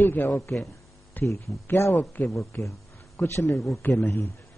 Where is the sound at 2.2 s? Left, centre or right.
Left.